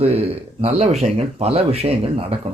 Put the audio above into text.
நல்ல விஷயங்கள் பல விஷயங்கள் நடக்கணும்.